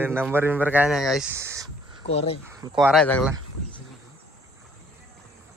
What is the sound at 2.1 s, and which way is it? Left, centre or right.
Speech, centre.